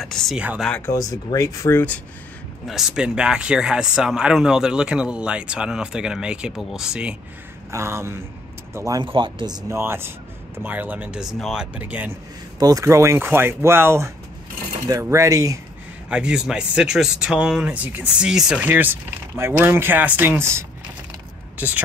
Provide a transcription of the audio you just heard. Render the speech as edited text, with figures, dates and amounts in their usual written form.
To see how that goes. The grapefruit, I'm gonna spin back here, has some. I don't know, they're looking a little light, so I don't know if they're gonna make it, but we'll see. The limequat does not, the Meyer lemon does not, but again, both growing quite well. They're ready. I've used my citrus tone, as you can see, so here's my worm castings. Just